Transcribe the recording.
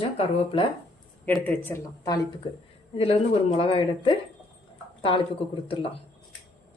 கருவேப்பிலை எடுத்து வச்சிடலாம் தாளிப்புக்கு. இதிலேருந்து ஒரு மிளகாய் எடுத்து தாளிப்புக்கு கொடுத்துடலாம்.